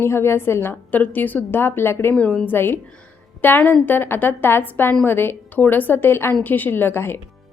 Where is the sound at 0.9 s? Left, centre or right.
Left.